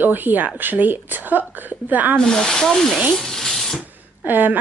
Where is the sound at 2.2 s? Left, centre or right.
Centre.